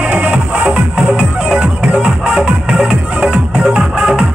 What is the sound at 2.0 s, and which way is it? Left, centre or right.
Music, centre.